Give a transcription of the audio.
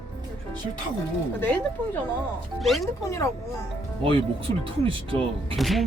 싫다고. 내 핸드폰이잖아. 내 핸드폰이라고. 와, 이 목소리 톤이 진짜 개성.